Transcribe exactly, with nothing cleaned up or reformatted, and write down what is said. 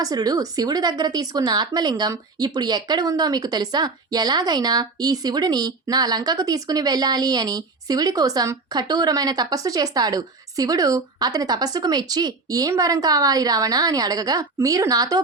రావణాసురుడు శివుడి దగ్గర తీసుకున్న ఆత్మలింగం ఇప్పుడు ఎక్కడ ఉందో మీకు తెలుసా? ఎలాగైనా ఈ శివుడిని నా లంకకు తీసుకుని వెళ్ళాలి అని శివుడి కోసం కఠోరమైన తపస్సు చేస్తాడు. శివుడు అతని తపస్సుకు మెచ్చి ఏం వరం కావాలి రావణ అని అడగగా, మీరు నాతో